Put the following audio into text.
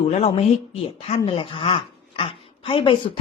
แล้วเราไม่ให้เกียรติท่านนั่นแหละค่ะอ่ะไพ่ใบสุด